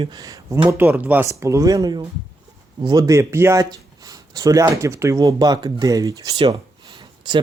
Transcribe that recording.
В мотор 2,5, води 5, солярки в той во бак 9. Все. Це.